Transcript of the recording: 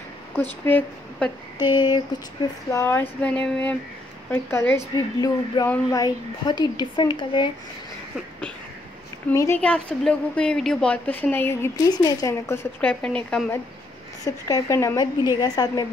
कुछ पे पत्ते, कुछ पे फ्लावर्स बने हुए हैं और कलर्स भी blue, brown, white, बहुत ही डिफरेंट कलर हैं। उम्मीद है कि आप सब लोगों को ये वीडियो बहुत पसंद आई होगी। प्लीज़ मेरे चैनल को सब्सक्राइब करना मत भूलिएगा, साथ में।